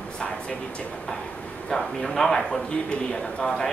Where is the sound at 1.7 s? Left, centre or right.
Centre.